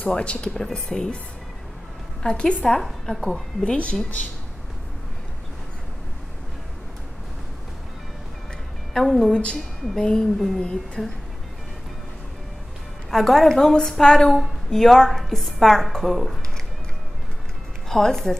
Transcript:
Swatch aqui pra vocês. Aqui está a cor Brigitte. É um nude bem bonito. Agora vamos para o Your Sparkle. Rosa.